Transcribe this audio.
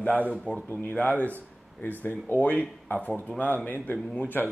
De oportunidades. Hoy, afortunadamente, muchas